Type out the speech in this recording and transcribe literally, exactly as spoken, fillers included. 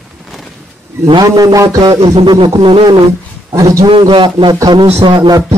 Mnamo mwaka elfu mbili na kumi na nane alijiunga na kanisa la.